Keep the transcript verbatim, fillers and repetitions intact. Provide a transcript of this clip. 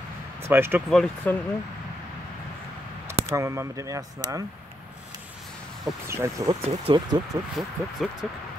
Zwei Stück wollte ich zünden. Fangen wir mal mit dem ersten an. Ups, schnell zurück, zurück, zurück, zurück, zurück, zurück, zurück, zurück, zurück.